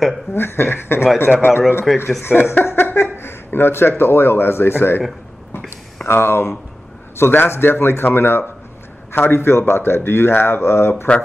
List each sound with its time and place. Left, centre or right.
0.3 s speech: left
1.9 s speech: centre
2.2 s speech: left
6.0 s speech: left